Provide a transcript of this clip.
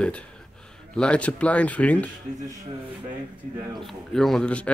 Dit. Leidseplein, vriend. Dit is 19e eeuw. Jongen, dit is